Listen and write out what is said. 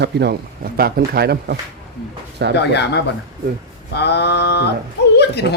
ครับพี่น้องฝากเพิ่นขายน้ำเอา สาม เจ้ายามาบ่นะ เออ ปาดโอ้ยกิน